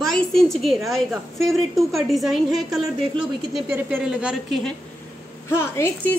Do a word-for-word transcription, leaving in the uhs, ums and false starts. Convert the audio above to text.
बाईस इंच घेरा आएगा। फेवरेट टू का डिजाइन है। कलर देख लो भाई कितने प्यारे प्यारे लगा रखे हैं। हाँ, एक चीज।